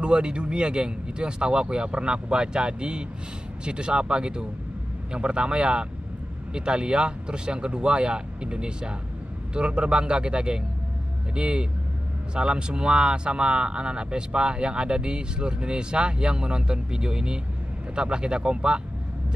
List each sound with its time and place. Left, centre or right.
0.0 s speech: right